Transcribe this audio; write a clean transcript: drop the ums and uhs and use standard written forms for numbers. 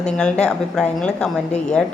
നിങ്ങളുടെ അഭിപ്രായങ്ങൾ കമൻറ്റ് ചെയ്യുക.